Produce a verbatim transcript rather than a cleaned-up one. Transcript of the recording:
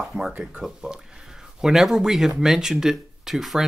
Market Cookbook. Whenever we have mentioned it to friends